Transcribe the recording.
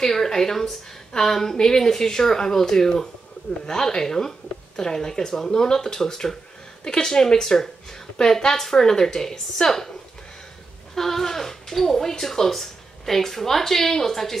Favorite items. Maybe in the future I will do that item that I like as well. No, not the toaster, the KitchenAid mixer. But that's for another day. So, oh, way too close. Thanks for watching. We'll talk to you